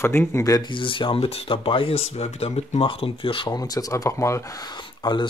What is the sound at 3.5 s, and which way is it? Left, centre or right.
Speech, left.